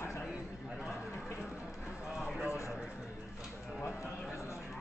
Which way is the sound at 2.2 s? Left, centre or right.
Centre.